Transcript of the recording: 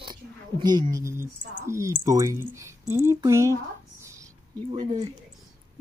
E boy, e boy, you wanna.